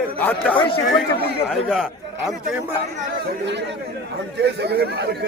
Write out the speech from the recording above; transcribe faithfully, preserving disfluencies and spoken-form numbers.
आता आमची- ऐका, आमचे मा- सगळे आमचे सगळे मालक.